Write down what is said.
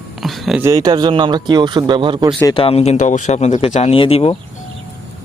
এই যে এইটার জন্য আমরা কি ওষুধ ব্যবহার করছি এটা আমি কিন্তু অবশ্যই আপনাদেরকে জানিয়ে দিব।